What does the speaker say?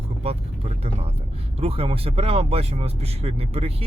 Випадках перетинати. Рухаємося прямо, бачимо у нас пішохідний перехід.